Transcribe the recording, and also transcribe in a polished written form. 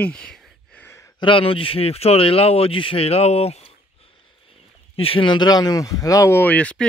Rano dzisiaj, wczoraj lało, dzisiaj lało. Dzisiaj nad ranem lało, jest pięknie.